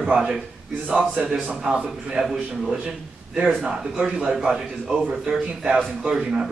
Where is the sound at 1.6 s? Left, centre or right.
Centre.